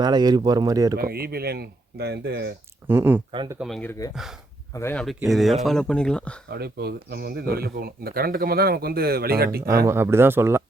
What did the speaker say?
மேலே ஏறி போகிற மாதிரியே இருக்கும். இபி லைன் இந்த வந்து கரண்ட் கம்பம் இங்கே இருக்குது. அந்த லைன் அப்படியே கீழே இதையே ஃபாலோ பண்ணிக்கலாம். அப்படியே போகுது. நம்ம வந்து இந்த வழியில் போகணும். இந்த கரண்ட் கம்பம் தான் நமக்கு வந்து வழிகாட்டி. ஆமாம், அப்படி தான் சொல்லலாம்.